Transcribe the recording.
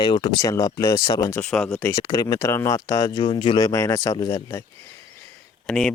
YouTube channel आपलं सर्वांचं स्वागत आहे. शेतकरी मित्रांनो, आता जून जुलै महिना चालू झालेला आहे आणि.